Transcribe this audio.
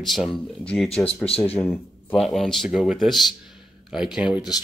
Some GHS Precision flatwounds to go with this. I can't wait to